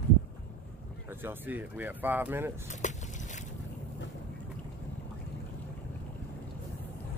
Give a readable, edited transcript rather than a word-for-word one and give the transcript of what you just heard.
Let y'all see it. We have 5 minutes.